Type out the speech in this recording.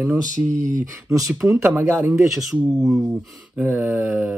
Non si punta magari invece su